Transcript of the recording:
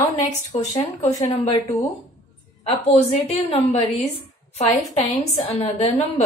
Now next question, question number 2. A positive number is 5 times another number.